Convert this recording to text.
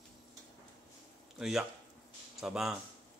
哎呀，咋办？